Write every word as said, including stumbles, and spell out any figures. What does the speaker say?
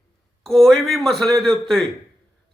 کوئی وی مسئلے دے اتے۔